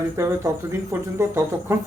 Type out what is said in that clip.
যেতে হবে ততদিন পর্যন্ত, ততক্ষণ।